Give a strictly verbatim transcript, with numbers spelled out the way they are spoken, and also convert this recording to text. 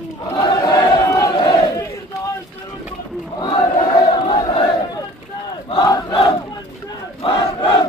अमर रहे, अमर रहे। वीर जवान तरुण बाबू अमर रहे, अमर रहे। मातरम। मातरम।